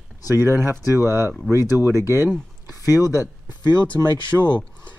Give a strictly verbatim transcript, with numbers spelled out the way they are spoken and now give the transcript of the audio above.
So you don't have to uh, redo it again. Feel that, feel to make sure.